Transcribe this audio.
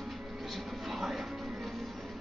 Is it the fire?